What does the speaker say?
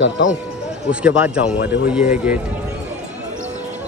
करता हूँ, उसके बाद जाऊँगा। देखो ये है गेट।